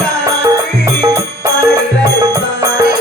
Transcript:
காற்று பாடி வரும்.